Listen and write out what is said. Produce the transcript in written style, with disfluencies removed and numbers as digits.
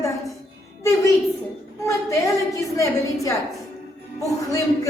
Дивіться, метелики з неба летять. Пухлим.